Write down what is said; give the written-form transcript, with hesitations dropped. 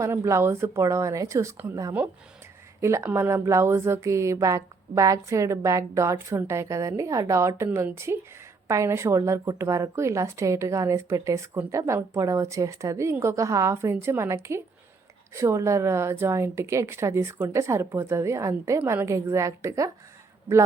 మనం బ్లౌజ్ పొడవు అనేది చూసుకుందాము. ఇలా మన బ్లౌజ్కి back side back dots ఉంటాయి కదండి, ఆ డాట్ నుంచి పైన షోల్డర్ కుట్టు వరకు ఇలా స్ట్రైట్గా అనేసి పెట్టేసుకుంటే మనకు పొడవు వచ్చేస్తుంది. ఇంకొక హాఫ్ ఇంచ్ మనకి షోల్డర్ జాయింట్కి ఎక్స్ట్రా తీసుకుంటే సరిపోతుంది. అంతే, మనకి ఎగ్జాక్ట్గా.